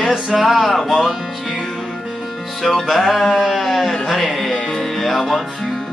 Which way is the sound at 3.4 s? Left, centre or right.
Centre.